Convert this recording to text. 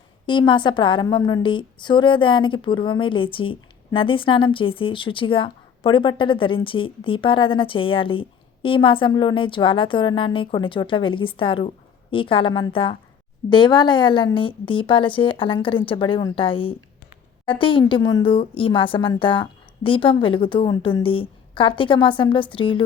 ఈ మాస ప్రారంభం నుండి సూర్యోదయానికి పూర్వమే లేచి నదీ స్నానం చేసి శుచిగా పొడి బట్టలు ధరించి దీపారాధన చేయాలి. ఈ మాసంలోనే జ్వాలాతోరణాన్ని కొన్ని చోట్ల వెలిగిస్తారు. ఈ కాలమంతా దేవాలయాలన్నీ దీపాలచే అలంకరించబడి ఉంటాయి. ప్రతి ఇంటి ముందు ఈ మాసమంతా దీపం వెలుగుతూ ఉంటుంది. కార్తీక మాసంలో స్త్రీలు.